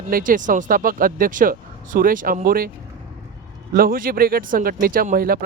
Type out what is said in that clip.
संघटनेचे संस्थापक अध्यक्ष सुरेश आंबोरे, लहुजी ब्रिगेड संघटनेच्या महिला.